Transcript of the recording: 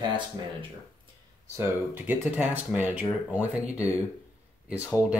Task Manager. So to get to Task Manager, only thing you do is hold